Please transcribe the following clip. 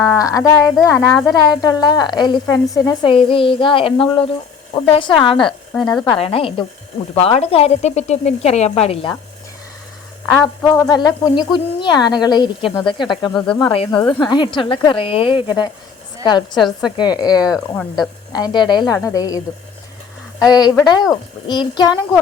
അതായത് അനാഥരായിട്ടുള്ള എലിഫൻസിനെ സേവ് ചെയ്യുക എന്നുള്ളൊരു ഉദ്ദേശമാണ് അതിനത് പറയണേ. എന്റെ ഒരുപാട് കാര്യത്തെ പറ്റിയൊന്നും എനിക്കറിയാൻ പാടില്ല. അപ്പോൾ നല്ല കുഞ്ഞു കുഞ്ഞു ആനകൾ ഇരിക്കുന്നത്, കിടക്കുന്നത്, മറയുന്നതുമായിട്ടുള്ള കുറേ ഇങ്ങനെ സ്കൾപ്ചേഴ്സൊക്കെ ഉണ്ട്. അതിന്റെ ഇടയിലാണ് ദേ ഇതും. ഇവിടെ ഇരിക്കാനും.